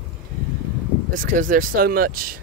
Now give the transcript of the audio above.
It's because there's so much